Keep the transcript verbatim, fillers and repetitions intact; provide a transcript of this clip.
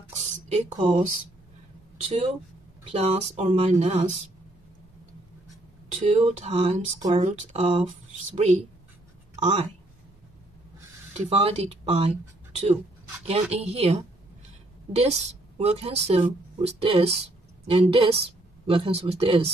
X equals two plus or minus two times square root of three i divided by two. And in here, this will cancel with this, and this will cancel with this.